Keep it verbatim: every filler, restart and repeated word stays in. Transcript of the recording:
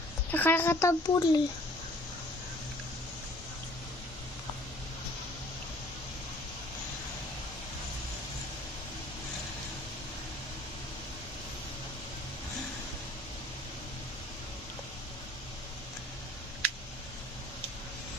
Nakakatabul.